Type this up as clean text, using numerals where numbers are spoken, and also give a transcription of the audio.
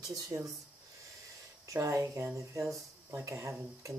It just feels dry again. It feels like I haven't